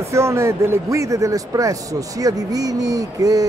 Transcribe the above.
Delle guide dell'Espresso, sia di vini che